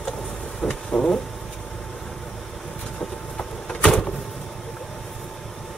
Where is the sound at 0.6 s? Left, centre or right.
Centre.